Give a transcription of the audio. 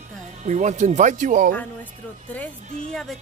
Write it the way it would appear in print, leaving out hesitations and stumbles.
We want to invite you all a nuestro 3 días de